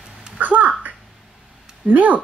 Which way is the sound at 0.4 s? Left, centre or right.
Right.